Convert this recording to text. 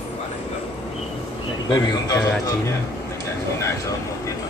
Chạy vùng chờ gà chín. Này.